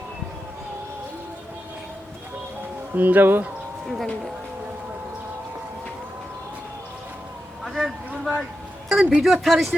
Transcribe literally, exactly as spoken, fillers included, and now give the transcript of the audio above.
যাবো। ভিডিও ছাড়িস।